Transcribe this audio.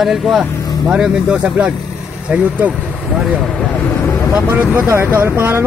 Channel ko ah, Mario Mendoza Vlog sa YouTube. Mario. Yan. Mapapanood mo to. Ito, ano pangalan mo?